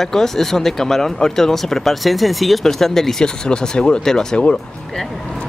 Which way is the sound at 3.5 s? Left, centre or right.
Left.